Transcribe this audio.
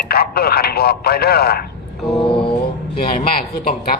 กลับเด้อ คันบอกไปเด้อ โอ้ คือให้มากคือต้องกลับ